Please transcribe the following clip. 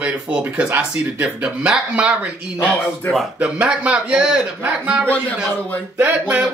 For because I see the difference. The Mac Myron E. Oh, that was different. Right. The Mac Myron, yeah, the Mac Myron E. By the way. That man.